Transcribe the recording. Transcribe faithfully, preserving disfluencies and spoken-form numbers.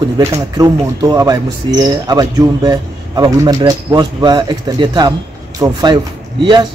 Konyebeka ng'a kera omonto, aba M C A, abajumbe, aba women rep, bonsi ba extend term from five years.